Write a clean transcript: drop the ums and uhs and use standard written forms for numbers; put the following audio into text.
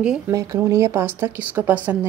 Macaroni या pasta किसको पसंद नहीं।